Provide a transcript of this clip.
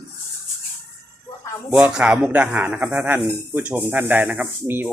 บัวขาวมุกดาหารนะครับ ถ้าท่านผู้ชมท่านใดนะครับ มี